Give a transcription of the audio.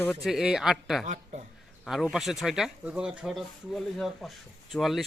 হচ্ছে এই 8টা। 8টা। আর ও পাশে 6টা? ওই পাশে 6টা 44,500।